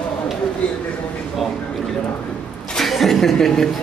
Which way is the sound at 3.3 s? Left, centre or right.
Centre.